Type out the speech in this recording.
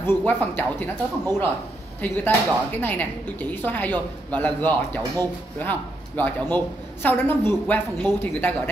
Vượt qua phần chậu thì nó tới phần mu rồi. Thì người ta gọi cái này nè, tôi chỉ số 2 vô, gọi là gò chậu mu, được không? Gò chậu mu. Sau đó nó vượt qua phần mu thì người ta gọi đây.